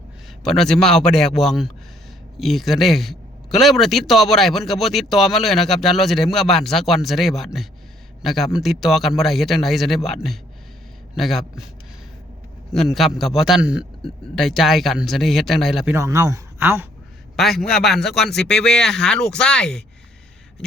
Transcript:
เพิ่นว่าสิมาเอาปลาแดกบองอีกซั่นเด้ ก็เลยบ่ได้ติดต่อบ่ได้ เพิ่นก็บ่ติดต่อมาเลยนะครับ จันเราสิได้เมือบ้านซะก่อนซะเด้บาดนี้นะครับ มันติดต่อกันบ่ได้ เฮ็ดจั่งใดซะเด้บาดนี้นะครับ เงินคำก็บ่ทันได้จ่ายกันซะเด้ เฮ็ดจั่งใดล่ะพี่น้องเฮา เอา ไปเมือบ้านซะก่อน สิไปแวะหาลูกชาย